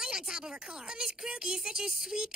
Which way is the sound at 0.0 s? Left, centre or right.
Right.